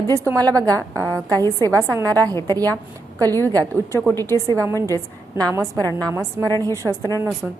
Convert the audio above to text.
आधीच तुम्हाला बघा काही सेवा सांगणार आहे. तर या कलियुगात उच्च कोटीची सेवा म्हणजेच नामस्मरण. नामस्मरण हे शस्त्र नसून.